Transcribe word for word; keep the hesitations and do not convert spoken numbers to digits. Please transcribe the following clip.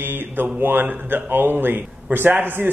The one, the only. We're sad to see the